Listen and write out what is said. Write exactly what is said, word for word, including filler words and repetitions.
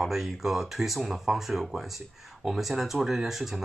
的一个推送的方式有关系。我们现在做这件事情呢。